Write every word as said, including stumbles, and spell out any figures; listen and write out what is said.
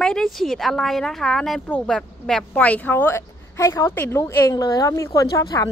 ไม่ได้ฉีดอะไรนะคะแนนปลูกแบบแบบปล่อยเขาให้เขาติดลูกเองเลยเพราะมีคนชอบถาม